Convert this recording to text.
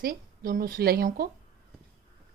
से दोनों सिलाइयों को।